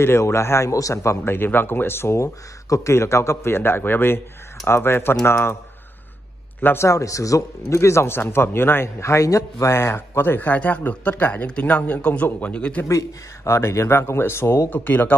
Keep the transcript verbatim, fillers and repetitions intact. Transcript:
Đều là hai mẫu sản phẩm đẩy liền vang công nghệ số cực kỳ là cao cấp và hiện đại của e bê. À, về phần à, làm sao để sử dụng những cái dòng sản phẩm như này hay nhất và có thể khai thác được tất cả những tính năng, những công dụng của những cái thiết bị à, đẩy liền vang công nghệ số cực kỳ là cao.